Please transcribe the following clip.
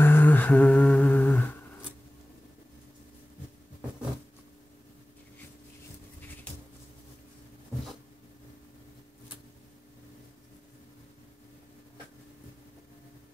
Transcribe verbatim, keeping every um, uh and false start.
Uh-huh.